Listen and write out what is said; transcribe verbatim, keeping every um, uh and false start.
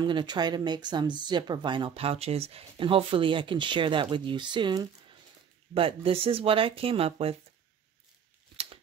I'm gonna try to make some zipper vinyl pouches, and hopefully I can share that with you soon. But this is what I came up with.